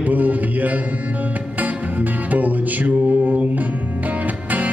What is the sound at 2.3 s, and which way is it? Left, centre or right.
Music, right.